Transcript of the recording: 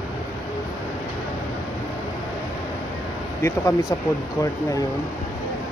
Dito kami sa food court ngayon.